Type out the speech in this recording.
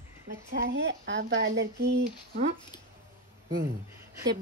बच्चा है अब लड़की। हाँ।